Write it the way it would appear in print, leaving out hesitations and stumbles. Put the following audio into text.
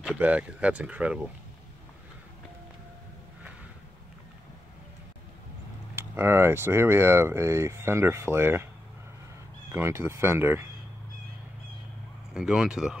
To back. That's incredible. Alright, so here we have a fender flare going to the fender and going to the